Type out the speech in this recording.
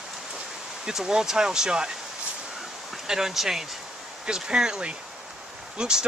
Gets a world title shot at Unchained. Because apparently Luke.